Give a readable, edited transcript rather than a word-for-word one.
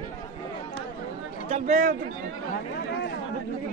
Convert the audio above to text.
चल बे।